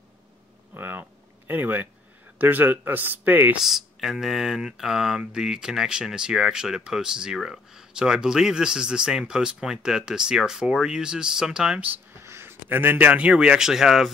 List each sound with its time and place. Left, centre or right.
0.7 s a sound: right
1.5 s speech: right
3.6 s speech: centre
12.2 s speech: right; by 14.1 s centre